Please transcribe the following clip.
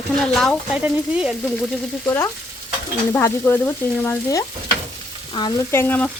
এখানে লাউ কাইটা নিয়েছি একদম গুচি গুচি করে, মানে ভাজি করে দেবো চিংড়ি মাছ দিয়ে। আর হলো ট্যাংরা মাছ।